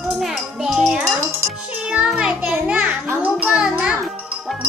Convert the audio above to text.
먹으면 안 돼요. 수영할 때는 아무거나.